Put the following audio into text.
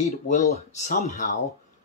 Will somehow